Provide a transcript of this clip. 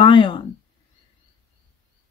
On.